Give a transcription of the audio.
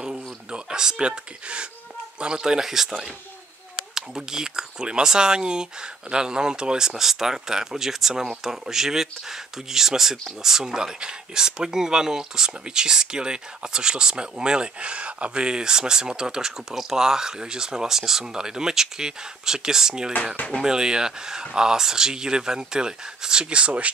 Do S5. Máme tady nachystaný budík kvůli mazání, namontovali jsme starter, protože chceme motor oživit, tudíž jsme si sundali i spodní vanu, tu jsme vyčistili a co šlo jsme umyli, aby jsme si motor trošku propláchli, takže jsme vlastně sundali domečky, přetěsnili je, umyli je a zřídili ventily. Střiky jsou ještě